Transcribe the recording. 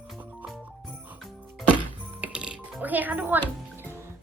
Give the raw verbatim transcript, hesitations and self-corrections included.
โอเคค่ะทุกคน